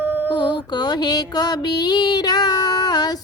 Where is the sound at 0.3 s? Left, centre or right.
Left.